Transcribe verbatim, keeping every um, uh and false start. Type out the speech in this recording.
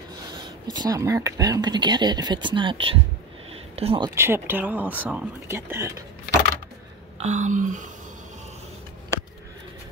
It's not marked, but I'm gonna get it if it's not, doesn't look chipped at all, so I'm gonna get that. Um,